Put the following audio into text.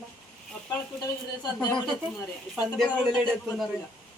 സന്ധ്യക്കുള്ളിൽ എത്തുന്നറിയാം.